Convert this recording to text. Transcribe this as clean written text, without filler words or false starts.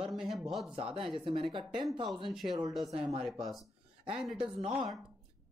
में है, बहुत ज्यादा है। जैसे मैंने कहा 10,000 शेयर होल्डर्स हैं हमारे पास, and it is not.